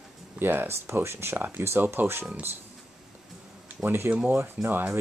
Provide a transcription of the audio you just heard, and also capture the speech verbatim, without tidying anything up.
Yes, potion shop. You sell potions. Want to hear more? No, I already.